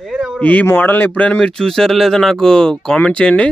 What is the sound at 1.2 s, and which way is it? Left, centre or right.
Speech, left.